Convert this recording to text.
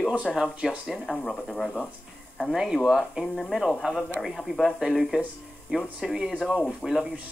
We also have Justin and Robert the Robot. And there you are in the middle. Have a very happy birthday, Lucas. You're 2 years old. We love you.